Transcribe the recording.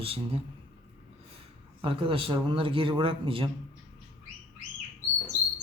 Şimdi. Arkadaşlar, bunları geri bırakmayacağım.